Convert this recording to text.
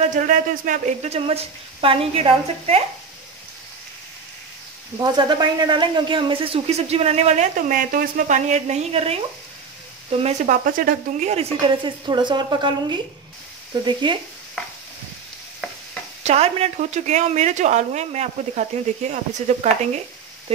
जल रहा है तो इसमें आप 1-2 चम्मच पानी के डाल सकते हैं। बहुत ज़्यादा पानी ना डालें क्योंकि हम इसे सूखी सब्जी बनाने वाले हैं, तो मैं तो इसमें पानी ऐड नहीं कर रही हूँ। तो मैं इसे वापस से ढक दूंगी और इसी तरह से थोड़ा सा और पका लूँगी। तो देखिए 4 मिनट हो चुके हैं और मेरे जो आलू हैं मैं आपको दिखाती हूँ। देखिए आप इसे जब काटेंगे तो